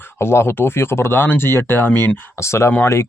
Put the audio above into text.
അള്ളാഹു തൗഫീഖ് പ്രദാനം ചെയ്യട്ടെ. ആമീൻ. അസ്സലാമു അലൈക്കും.